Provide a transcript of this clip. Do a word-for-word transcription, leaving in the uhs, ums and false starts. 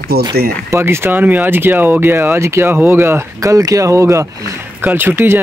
बोलते हैं। पाकिस्तान में आज क्या हो गया, आज क्या होगा, कल क्या होगा, कल छुट्टी जाए।